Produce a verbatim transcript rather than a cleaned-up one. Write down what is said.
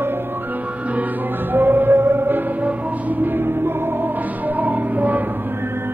Nuestros sueños juntos compartir.